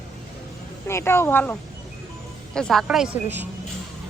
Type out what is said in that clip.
এটাও ভালো, এটা ঝাঁকড়াইছে বেশি।